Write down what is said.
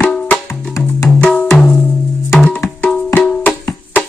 (no speech)